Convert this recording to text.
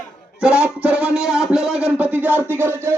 चला, सर्वांनी आपल्याला गणपतीची आरती करायची आहे.